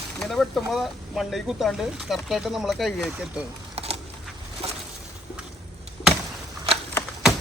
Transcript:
ഇങ്ങനെ വെട്ടുമ്പോൾ മണ്ണിൽ കുത്താണ്ട് കറക്റ്റായിട്ട് നമ്മളെ കൈയിലേക്ക് എത്തും.